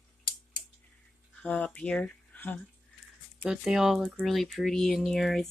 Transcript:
Up here. But they all look really pretty in here.